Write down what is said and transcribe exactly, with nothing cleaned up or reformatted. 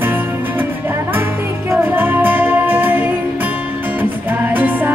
And I think you're right. He's got his